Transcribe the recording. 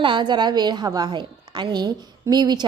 मला जरा वेळ हवा आहे आणि मी विचार.